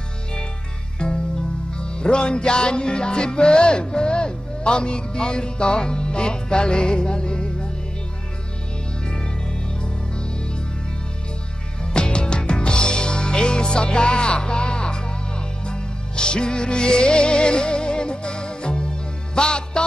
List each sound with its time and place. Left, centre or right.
0.9 s music: left
11.8 s music: left